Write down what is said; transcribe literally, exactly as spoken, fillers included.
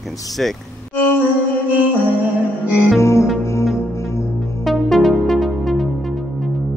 Fucking sick.